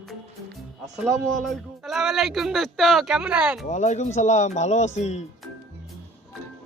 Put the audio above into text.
আসসালামু আলাইকুম। সালাম আলাইকুম দোস্ত, কেমন আছেন? ওয়ালাইকুম সালাম, ভালো আছি।